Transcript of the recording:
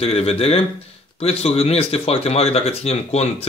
De vedere. Prețul nu este foarte mare dacă ținem cont.